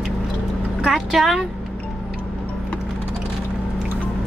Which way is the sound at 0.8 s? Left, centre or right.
Centre.